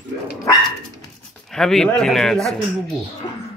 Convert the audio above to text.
حبيبتي نانسي. البوبو.